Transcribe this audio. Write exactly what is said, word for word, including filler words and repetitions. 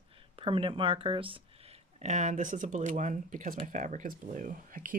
permanent markers. And this is a blue one because my fabric is blue. I keep